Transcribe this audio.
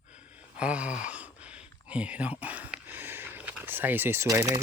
นี่พี่น้อง ใส่สวยๆเลย